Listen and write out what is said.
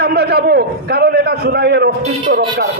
আমরা যাব, কারণ এটা সোনাইয়ের অস্তিত্ব রক্ষার।